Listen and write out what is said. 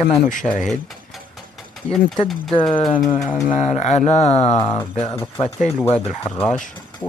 كما نشاهد يمتد على ضفتي الواد الحراش.